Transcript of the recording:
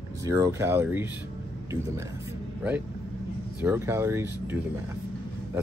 0 calories, do the math, right? 0 calories, do the math.